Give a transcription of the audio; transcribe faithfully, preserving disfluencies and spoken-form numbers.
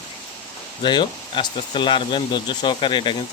যাই হোক, আস্তে আস্তে লাড়বেন ধৈর্য সহকারে, এটা কিন্তু।